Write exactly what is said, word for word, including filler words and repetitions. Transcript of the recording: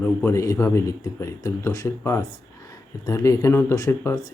উপরে এভাবে লিখতে পারি। তাহলে দশের পাঁচ, তাহলে এখানেও দশের পাঁচ।